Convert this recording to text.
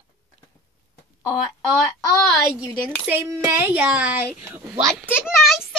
You didn't say may I. What didn't I say?